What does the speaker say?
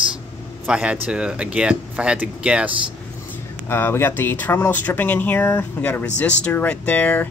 If I had to guess. We got the terminal stripping in here. We got a resistor right there.